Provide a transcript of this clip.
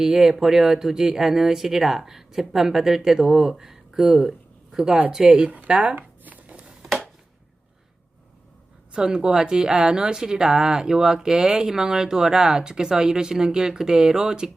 위에 버려두지 않으시리라. 재판받을 때도 그가 죄 있다 선고하지 않으시리라. 여호와께 희망을 두어라. 주께서 이르시는 길 그대로.